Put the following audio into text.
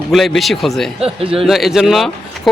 গুলাই বেশি খোঁজে। এই জন্য। খুব।